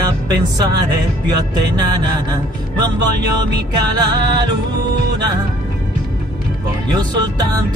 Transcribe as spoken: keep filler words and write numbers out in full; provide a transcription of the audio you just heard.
A pensare più a te, na na na, non voglio mica la luna, voglio soltanto.